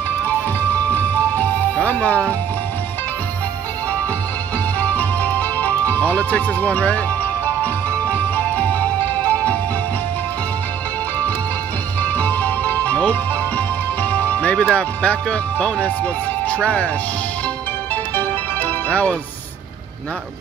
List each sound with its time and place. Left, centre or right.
0.9 s music: left
4.7 s music: centre
12.0 s music: left
14.2 s speech: centre
18.1 s music: centre